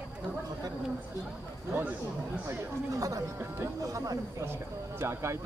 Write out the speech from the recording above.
マジで。じゃあ赤い。